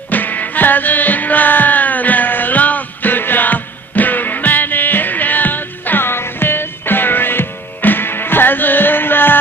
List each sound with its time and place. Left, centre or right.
0.1 s music: left